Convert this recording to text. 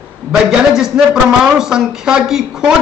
वैज्ञानिक जिसने परमाणु संख्या की खोज।